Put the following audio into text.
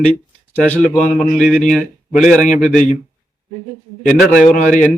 സ്റ്റേഷനിൽ പോകാന്ന് പറഞ്ഞ രീതിയിൽ ഇങ്ങനെ വെളിയിറങ്ങിയപ്പോഴത്തേക്കും എന്റെ ഡ്രൈവർമാർ.